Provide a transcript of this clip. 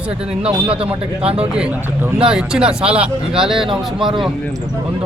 ಸೊಸೈಟಿನ ಇನ್ನೂ ಉನ್ನತ ಮಟ್ಟಕ್ಕೆ ತಗೊಂಡೋಗಿ ಇನ್ನೂ ಹೆಚ್ಚಿನ ಸಾಲ, ಈಗಾಗಲೇ ನಾವು ಸುಮಾರು ಒಂದು.